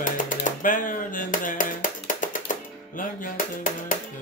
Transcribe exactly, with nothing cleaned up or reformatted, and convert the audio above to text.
Better than that. Love.